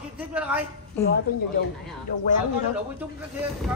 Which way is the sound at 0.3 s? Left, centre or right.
Centre.